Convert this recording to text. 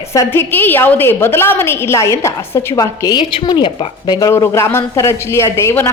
ಸದ್ಯಕ್ಕೆ ಯಾವುದೇ ಬದಲಾವಣೆ ಇಲ್ಲ ಎಂದ ಸಚಿವ ಕೆಎಚ್ ಮುನಿಯಪ್ಪ. ಬೆಂಗಳೂರು ಗ್ರಾಮಾಂತರ ಜಿಲ್ಲೆಯ.